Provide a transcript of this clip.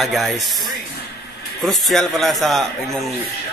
Guys, crucial pala sa imong.